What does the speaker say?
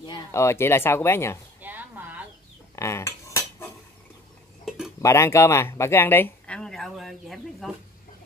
Dạ. Chị là sao của bé nhỉ? Dạ mợ. À. Bà đang ăn cơm à, bà cứ ăn đi. Ăn rồi dẹp đi con.